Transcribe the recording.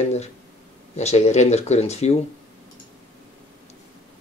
Render. And say render current view.